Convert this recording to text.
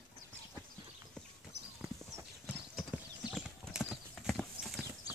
(no speech)